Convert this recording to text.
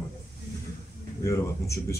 Vjerovatno će biti.